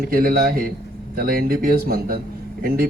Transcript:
केलेला आहे, त्याला NDPS म्हणतात. ND.